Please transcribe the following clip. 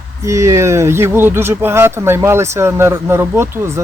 І їх було дуже багато, наймалися на роботу за